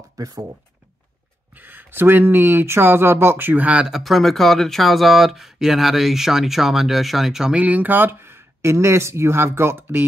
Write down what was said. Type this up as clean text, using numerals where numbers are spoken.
Before. So in the Charizard box, you had a promo card of the Charizard. You then had a shiny Charmander, a shiny Charmeleon card. In this, you have got the